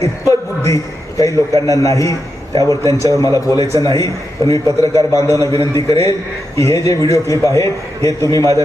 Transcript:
इतपत बुद्धी काही लोकांना नाही, त्यावर त्यांच्यावर मला बोलायचं नाही. पण मी पत्रकार बांधवांना विनंती करेल की हे जे व्हिडिओ क्लिप आहेत, हे तुम्ही माझ्या.